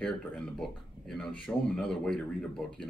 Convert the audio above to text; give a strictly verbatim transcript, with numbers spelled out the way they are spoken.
Character in the book. You know, show them another way to read a book. You know.